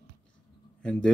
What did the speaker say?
And